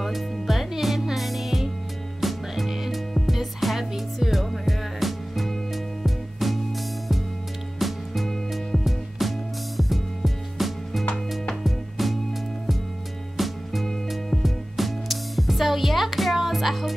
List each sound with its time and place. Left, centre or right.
0.0 s music: centre
13.4 s music: centre